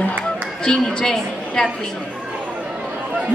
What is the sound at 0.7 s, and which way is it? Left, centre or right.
A man's voice, centre.